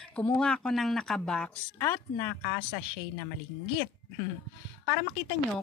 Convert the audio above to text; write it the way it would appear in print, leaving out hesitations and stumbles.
Kumuha ako ng nakabox at naka-sachet na malinggit. Para makita nyo.